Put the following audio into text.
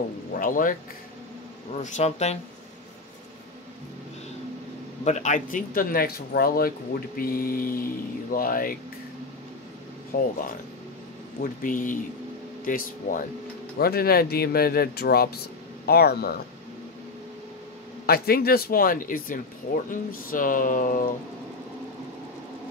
Relic or something. But I think the next relic would be like, hold on, would be this one. Running that demon that drops armor. I think this one is important, so.